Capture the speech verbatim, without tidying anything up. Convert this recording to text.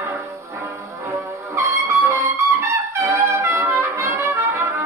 (no speech)